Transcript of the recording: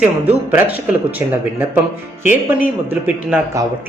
ముందు ప్రేక్షకులకు చిన్న విన్నపం, ఏ పని మొదలుపెట్టినా కావట్లేదు.